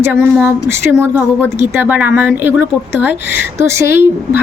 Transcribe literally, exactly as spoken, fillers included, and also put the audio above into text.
যেমন মহা শ্রীমদ্ভগবদ্গীতা বা রামায়ণ, এগুলো পড়তে হয়। তো সেই।